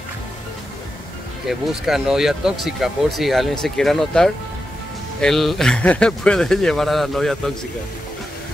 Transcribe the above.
Que busca novia tóxica, por si alguien se quiere anotar, él puede llevar a la novia tóxica.